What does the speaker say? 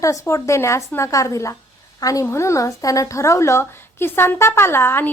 घटस्फोट देण्यास नकार दिला आणि म्हणूनच त्यानं ठरवलं की संतापाला आणि.